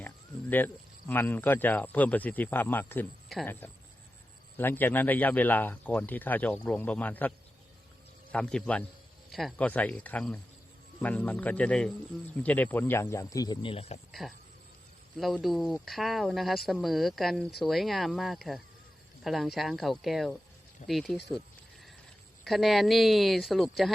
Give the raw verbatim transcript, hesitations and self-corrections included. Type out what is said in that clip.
เดมันก็จะเพิ่มประสิทธิภาพมากขึ้น ค่ะ นะครับ หลังจากนั้นระยะเวลาก่อนที่ข้าวจะออกรวงประมาณสักสามสิบวัน ค่ะ ก็ใส่อีกครั้งหนึ่งมันมันก็จะได้ อืม มันจะได้ผลอย่างอย่างที่เห็นนี่แหละครับ ค่ะ เราดูข้าวนะคะ เสมอกันสวยงามมากค่ะ พลังช้างเขาแก้วดีที่สุด คะแนนนี่สรุปจะให้